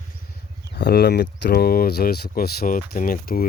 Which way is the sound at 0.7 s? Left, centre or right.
Left.